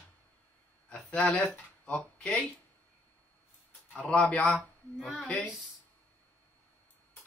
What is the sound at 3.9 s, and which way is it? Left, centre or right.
Speech, centre.